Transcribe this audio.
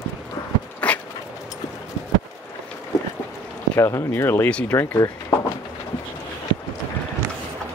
Calhoun, you're a lazy drinker.